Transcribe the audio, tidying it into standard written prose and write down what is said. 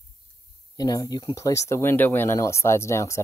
You know, you can place the window in. I know it slides down because I